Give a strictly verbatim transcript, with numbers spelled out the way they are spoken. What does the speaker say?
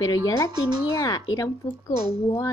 Pero ya la tenía, era un poco.